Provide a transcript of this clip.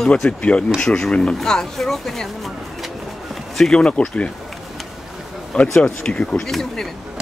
25, ну що ж ви. А, широка, ні, нема. Скільки вона коштує? А ця скільки коштує? 8 гривень.